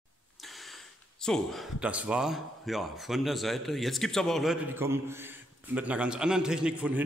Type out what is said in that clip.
So, das war ja von der Seite. Jetzt gibt es aber auch Leute, die kommen mit einer ganz anderen Technik von hinten.